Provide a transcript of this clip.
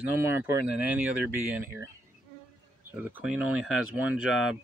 No more important than any other bee in here. So the queen only has one job.